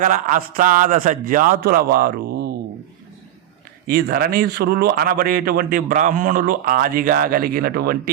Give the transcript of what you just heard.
గల అష్టాదశ జాతుల వారు. ఈ ధరణీసురులు అనబడేటువంటి బ్రాహ్మణులు ఆదిగా కలిగినటువంటి.